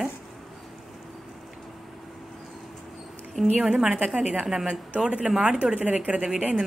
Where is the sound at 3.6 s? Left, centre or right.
Centre.